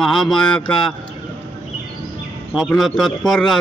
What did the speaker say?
महामाया का अपना तत्पर।